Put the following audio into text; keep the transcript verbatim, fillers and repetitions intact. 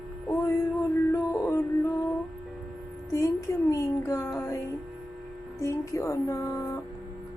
Uy, ulo, ulo. Thank you, Mingay. Thank you, anak.